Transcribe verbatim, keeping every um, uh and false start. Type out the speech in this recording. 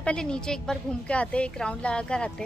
पहले नीचे एक बार घूम के आते हैं, एक राउंड लगा कर आते हैं।